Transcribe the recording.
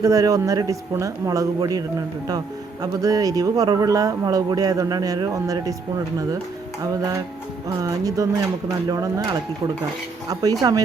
ഇതൊരു 1.5 ടീസ്പൂണ് മുളക് പൊടി ഇടുന്നുണ്ട് കേട്ടോ. അപ്പോൾ ഇത് എരിവ് കുറവുള്ള മുളക് പൊടി ആയതുകൊണ്ടാണ് ഞാനൊരു 1.5 ടീസ്പൂൺ ഇടുന്നത്. അപ്പോൾ ഇതാ ഇനി ഇതൊന്ന് നമുക്ക് നല്ലോണം ഒന്ന് ഇളക്കി കൊടുക്കാം. അപ്പോൾ ഈ സമയത്ത്.